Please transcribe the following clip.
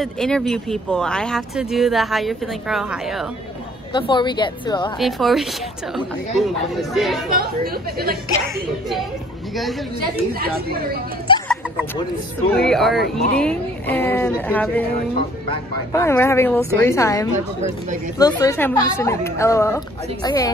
Interview people. I have to do the how you're feeling for Ohio. Before we get to Ohio. Before we get to Ohio. You guys are just eavesdropping. We are eating and having fun. We're having a little story time. A little story time with Mr. Nick. LOL. Okay.